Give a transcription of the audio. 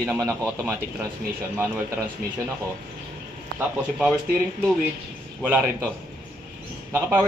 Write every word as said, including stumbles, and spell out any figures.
Naman ako automatic transmission, manual transmission ako. Tapos yung power steering fluid, wala rin to. Naka-power.